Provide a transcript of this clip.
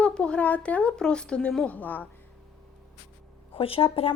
Пограти, але просто не могла. Хоча прям.